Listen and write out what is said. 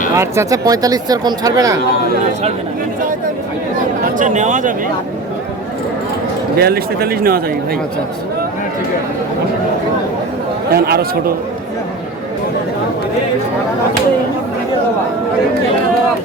আর চাচা 45-এর কম ছাড়বে না? ছাড়বে না। আচ্ছা, নেওয়া যাবে, 42-43 নেওয়া যাবে ভাই। আচ্ছা আচ্ছা। এখন আরো ছোট।